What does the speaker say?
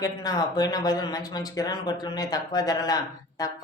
పోయిన బదులు మంచి మంచి కిరాణా కొట్లు ఉన్నాయి తక్కువ ధరల. తక్కువ.